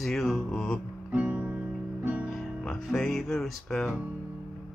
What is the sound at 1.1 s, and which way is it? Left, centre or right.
Music, right.